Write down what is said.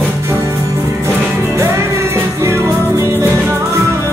Baby, if you want me, then all.